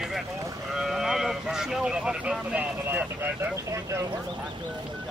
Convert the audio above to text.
Daarna loopt het snel af naar meter 30.